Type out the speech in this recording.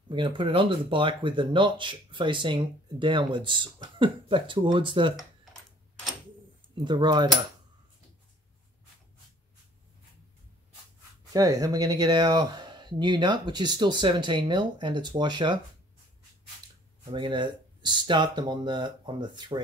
We're going to put it onto the bike with the notch facing downwards, back towards the rider. Okay, then we're going to get our new nut, which is still 17 mil, and its washer. And we're going to start them on the thread.